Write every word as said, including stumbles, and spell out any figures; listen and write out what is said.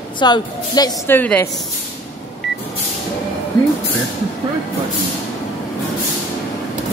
So let's do this. Please press the start button.